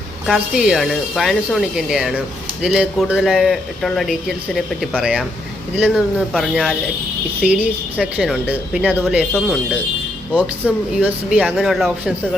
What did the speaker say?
Car stereo ആണ്, പാനസോണിക്കിന്റെയാണ്. ഇതിൽ കൂടുതലായിട്ടുള്ള ഡീറ്റെയിൽസിനെ പറ്റി പറയാം. ഇതിലെന്നു പറഞ്ഞാൽ CD സെക്ഷനുണ്ട്, പിന്നെ അതുപോലെ FM ഉണ്ട്, ഓക്സും USB അങ്ങനെയുള്ള ഓപ്ഷൻസുകൾ.